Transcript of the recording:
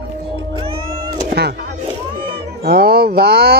हाँ। ओ भाई।